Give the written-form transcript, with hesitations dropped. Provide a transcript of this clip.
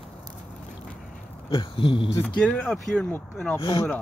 Just get it up here and I'll pull it off.